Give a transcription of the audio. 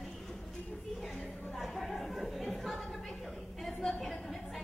Which you can see here in this little diagram. It's called the corbiculae, and it's located at the mid.